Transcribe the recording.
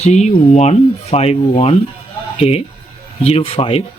3151A05।